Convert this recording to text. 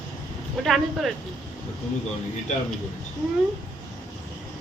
ওটা আমি করেছি। তুমি করনি, এটা আমি করেছি। হুম।